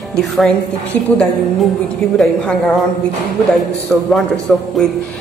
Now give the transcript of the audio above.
The friends, the people that you move with, the people that you hang around with, the people that you surround yourself with.